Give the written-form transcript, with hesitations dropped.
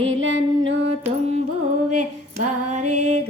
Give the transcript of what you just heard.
ತುಂಬುವೆ ಬಾರೆ.